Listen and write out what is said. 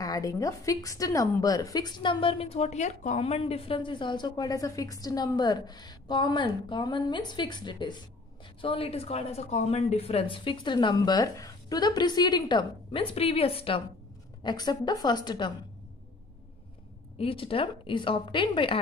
Adding a fixed number. Fixed number means what here? Common difference is also called as a fixed number. Common means fixed it is. So only it is called as a common difference. Fixed number to the preceding term means previous term, except the first term. Each term is obtained by